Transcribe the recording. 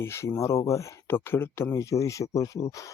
છે મારો ભાઈ. તો ખેડૂત, તમે જોઈ શકો છો.